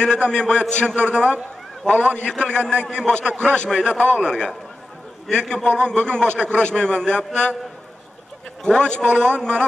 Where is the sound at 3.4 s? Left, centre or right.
Left.